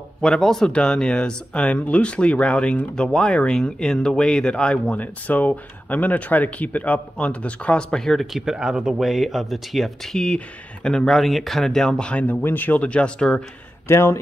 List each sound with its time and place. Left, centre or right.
0.2 s speech: centre
4.9 s speech: left
7.9 s speech: centre
8.3 s speech: centre
9.0 s speech: centre
10.1 s speech: centre
11.1 s speech: centre; by 12.3 s left
12.4 s speech: left
12.8 s speech: left
13.8 s speech: left